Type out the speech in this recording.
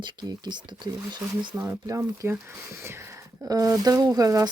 Якісь тут, я вже не знаю, плямки. Другий раз.